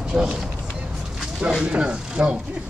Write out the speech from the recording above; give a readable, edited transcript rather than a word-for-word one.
Ciao. Ciao Lina. Ciao.